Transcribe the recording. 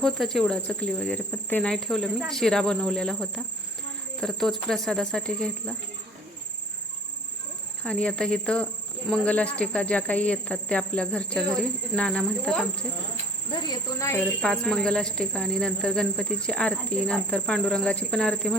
होतं चिवडा, चकली वगैरे, पण ते नाही ठेवलं मी. शिरा बनवलेला होता, तर तोच प्रसादासाठी घेतला. आणि आता इथं मंगलाष्टिका ज्या काही येतात ते आपल्या घरच्या घरी नाना म्हणतात आमचे. तर 5 मंगलाष्टिका आणि नंतर गणपतीची आरती, नंतर पांडुरंगाची पण आरती.